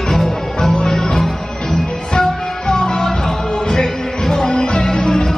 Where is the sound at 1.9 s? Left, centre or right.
Left.